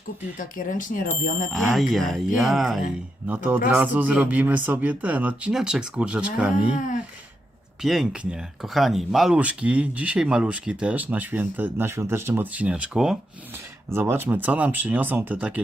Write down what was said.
Kupił takie ręcznie robione, piękne. Ajajaj. No to od Po prostu razu piękne. Zrobimy sobie ten odcineczek z kurczaczkami. Tak. Pięknie. Kochani, maluszki, dzisiaj maluszki też na świątecznym odcineczku. Zobaczmy, co nam przyniosą te takie.